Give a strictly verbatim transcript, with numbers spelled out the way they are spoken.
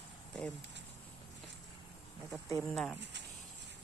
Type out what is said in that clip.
เต็ม แล้วก็เต็มน้ำ